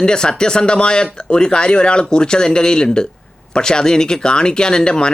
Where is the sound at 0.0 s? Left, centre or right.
Centre.